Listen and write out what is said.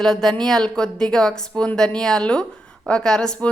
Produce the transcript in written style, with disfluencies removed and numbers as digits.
ధనియాలు కొద్దిగా ఒక స్పూన్ ధనియాలు, ఒక అర స్పూన్.